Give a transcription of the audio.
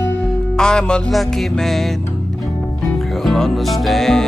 I'm a lucky man, girl, understand.